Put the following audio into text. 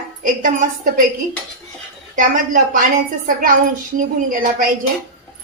एकदम मस्तपैकी त्यामधलं पाण्याचा सगळा अंश निघून गेला पाहिजे.